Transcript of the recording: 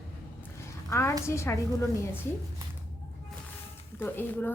আর যে শাড়িগুলো নিয়েছি, তো এইগুলো।